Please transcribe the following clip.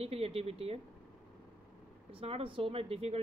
Creativity है। It's not so much difficult.